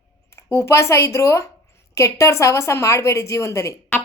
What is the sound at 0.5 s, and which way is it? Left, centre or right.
A woman's voice, left.